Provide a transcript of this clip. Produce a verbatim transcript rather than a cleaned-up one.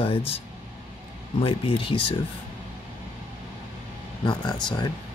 Sides might be adhesive. Not that side.